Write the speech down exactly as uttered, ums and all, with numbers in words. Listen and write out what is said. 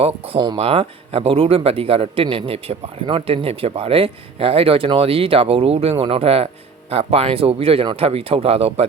ခွန်မှာဗုဒ္ဓတွင်ပတ်တီကတော့တစ်နဲ့နှစ်ဖြစ်ပါတယ်နော်တစ်နှစ်ဖြစ်ပါတယ်အဲအဲ့တော့ကျွန်တော်ဒီဒါဗုဒ္ဓတွင်ကိုနောက်ထပ်အပိုင်ဆိုပြီးတော့ကျွန်တော်ထပ်ပြီးထုတ်ထားသောပတ်။